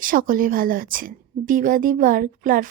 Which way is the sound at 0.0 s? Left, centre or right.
Right.